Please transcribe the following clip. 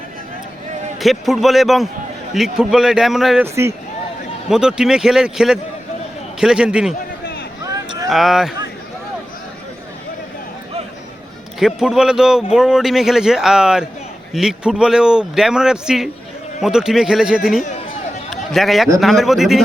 খেপ ফুটবলে এবং লিগ ফুটবলে ডায়মন্ড এফসি মতো টিমে খেলেছেন তিনি। আর খেপ ফুটবলে তো বড় বড় টিমে খেলেছে, আর লিগ ফুটবলেও ডায়মন্ড এফসির মতো টিমে খেলেছে তিনি। দেখা যাক নামের প্রতি তিনি।